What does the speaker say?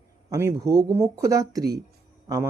আমি ভোগ মোক্ষদাত্রী। আমার।